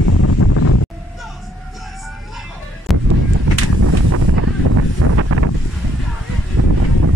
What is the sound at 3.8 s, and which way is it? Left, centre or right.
Wind noise, right.